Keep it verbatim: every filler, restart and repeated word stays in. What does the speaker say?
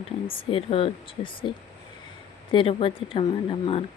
Friends, ఈరోజు వచ్చేసి తిరుపతి టమాటా market.